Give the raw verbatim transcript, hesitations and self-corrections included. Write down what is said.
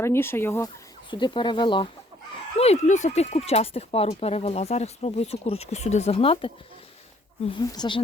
Раніше його сюди перевела. Ну і плюс отих купчастих пару перевела. Зараз спробую цю курочку сюди загнати. Угу.